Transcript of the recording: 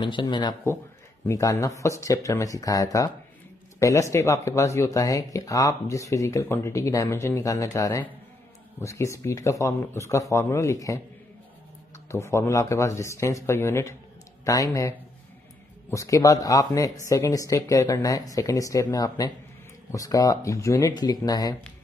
Dimension मैंने आपको निकालना फर्स्ट चैप्टर में सिखाया था। पहला स्टेप आपके पास ये होता है कि आप जिस फिजिकल क्वांटिटी की डायमेंशन निकालना चाह रहे हैं उसकी स्पीड का उसका फॉर्मूला लिखें। तो फॉर्मूला आपके पास distance per unit time है। उसके बाद आपने सेकंड स्टेप क्या करना है, सेकंड स्टेप में आपने उसका यूनिट लिखना है।